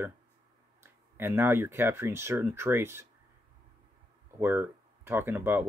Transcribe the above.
And now you're capturing certain traits where talking about.